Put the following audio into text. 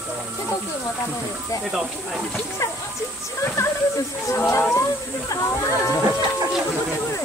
チョコくんも食べるって。